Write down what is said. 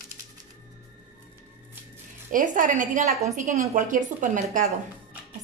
Esta grenetina la consiguen en cualquier supermercado.